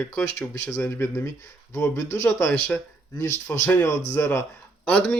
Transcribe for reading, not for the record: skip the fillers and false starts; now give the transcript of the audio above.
Kościół, by się zająć biednymi, byłoby dużo tańsze niż tworzenie od zera.